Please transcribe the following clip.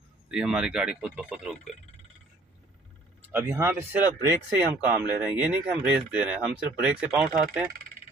तो ये हमारी गाड़ी खुद ब खुद रुक गई। अब यहाँ पे सिर्फ ब्रेक से ही हम काम ले रहे हैं, ये नहीं कि हम रेस दे रहे हैं, हम सिर्फ ब्रेक से पाँव उठाते हैं।